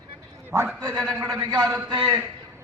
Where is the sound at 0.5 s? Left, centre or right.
Right.